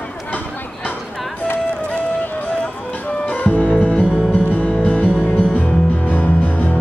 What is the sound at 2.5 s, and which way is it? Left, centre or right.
Music, left.